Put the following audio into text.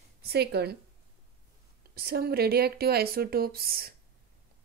Second, some radioactive isotopes.